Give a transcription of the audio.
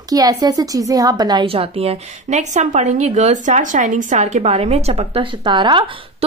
कि ऐसे ऐसे चीजें यहाँ बनाई जाती हैं। नेक्स्ट हम पढ़ेंगे girl star shining star के बारे में, चमकता सितारा। तो।